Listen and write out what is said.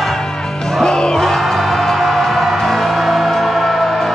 Pour moi.